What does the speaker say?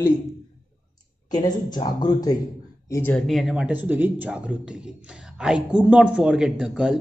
કે એને શું જાગૃત થઈ ગયું. એ જર્ની એના માટે શું થઈ ગઈ? જાગૃત થઈ ગઈ. I could not forget the girl.